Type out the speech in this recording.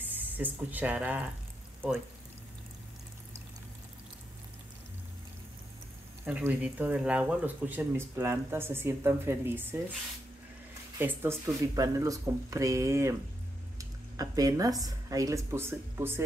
Se escuchara hoy el ruidito del agua, lo escuchen mis plantas, se sientan felices. Estos tulipanes los compré apenas, ahí les puse.